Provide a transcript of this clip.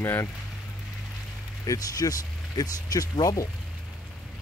Man. It's just rubble.